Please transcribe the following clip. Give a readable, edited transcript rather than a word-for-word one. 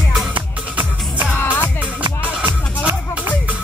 Ja, però és igual, la calor que fa avui.